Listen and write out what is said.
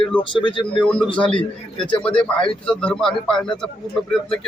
लोकसभेची निवडणूक झाली, त्याच्यामध्ये महायुतीचा धर्म आम्ही पाळण्याचा पूर्ण प्रयत्न केला.